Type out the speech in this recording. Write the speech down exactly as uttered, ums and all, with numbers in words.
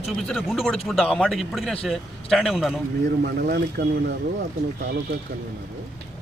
చూపిస్తే గుండు కొట్టించుకుంటా. ఆ మాటకి ఇప్పటికీ నేను స్టాండే ఉన్నాను. మీరు మండలానికి కన్వీనరు, అతను తాలూకా కన్వీనరు.